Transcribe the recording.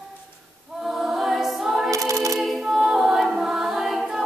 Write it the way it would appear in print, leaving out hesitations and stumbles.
Are sorry for my